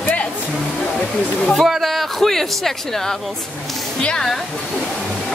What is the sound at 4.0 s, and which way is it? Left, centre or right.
Speech, centre.